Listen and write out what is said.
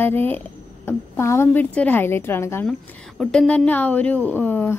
വളരെ പാവം പിടിച്ചൊരു ഹൈലൈറ്ററാണ്. കാരണം ഒട്ടും തന്നെ ആ ഒരു